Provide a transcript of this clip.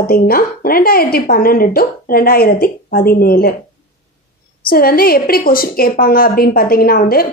பார்த்தீங்கன்னா 2012 to 2017. So இது வந்து எப்படி கொஸ்டின் கேட்பாங்க அப்படின்னு பார்த்தீங்கன்னா வந்து